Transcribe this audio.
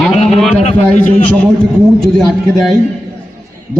আরাম এন্টারপ্রাইজ এই সময়টুকু যদি আটকে দেয়।